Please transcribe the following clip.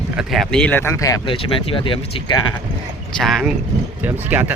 แถบนี้เลยทั้งแถบเลยใช่ไหมที่ว่าเดือนพฤศจิกา ช้างเดือนพฤศจิกา